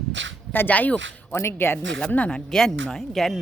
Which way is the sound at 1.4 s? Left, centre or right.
Left.